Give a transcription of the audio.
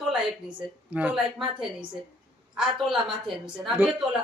તોલા એકની છે, તોલા એક માથેની છે, આ તોલા માથેનું છે, આ બે તોલા.